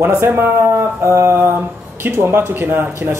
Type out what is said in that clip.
Wanasema kitu ambacho kina.